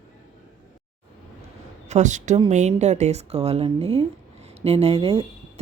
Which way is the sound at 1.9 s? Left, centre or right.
Right.